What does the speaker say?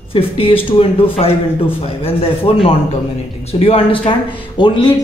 50 is 2 into 5 into 5 and therefore non-terminating. So do you understand? Only